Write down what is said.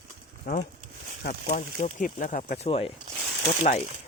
เอาครับก่อนจะจบคลิปนะครับ ก็ช่วยกดไลค์